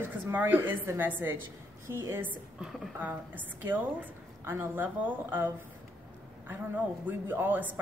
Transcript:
Because Mario is the message. He is skilled on a level of, I don't know, we all aspire.